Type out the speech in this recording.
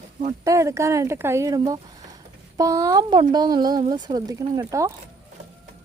മുട്ട എടുക്കാനായിട്ട് കൈയിടുമ്പോൾ പാമ്പുണ്ടോ എന്നുള്ളത് നമ്മൾ ശ്രദ്ധിക്കണം കേട്ടോ.